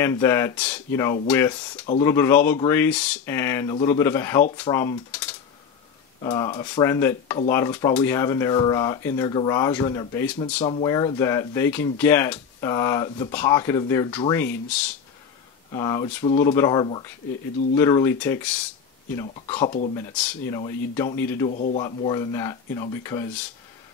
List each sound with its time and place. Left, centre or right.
0.0 s speech: centre
21.5 s speech: left
21.8 s speech: centre